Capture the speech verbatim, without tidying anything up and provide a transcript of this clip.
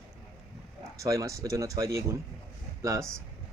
ছয় মাস, ওই জন্য ছয় দিয়ে গুণ, প্লাস।